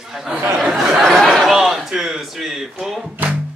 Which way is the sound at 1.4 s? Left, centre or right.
Centre.